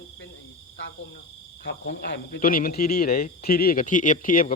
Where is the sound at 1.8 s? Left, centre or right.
Left.